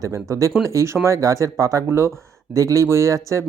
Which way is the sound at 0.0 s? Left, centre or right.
Right.